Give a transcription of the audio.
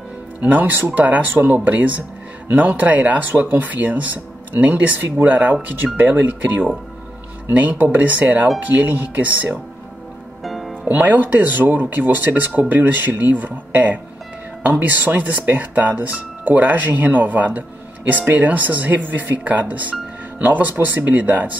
Não insultará sua nobreza, não trairá sua confiança, nem desfigurará o que de belo ele criou, nem empobrecerá o que ele enriqueceu. O maior tesouro que você descobriu neste livro é ambições despertadas, coragem renovada, esperanças revivificadas, novas possibilidades.